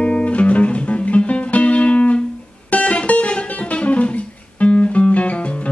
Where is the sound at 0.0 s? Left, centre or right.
Left.